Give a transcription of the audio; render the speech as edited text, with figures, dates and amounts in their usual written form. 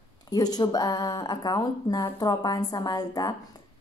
YouTube account na Tropahan sa Malta.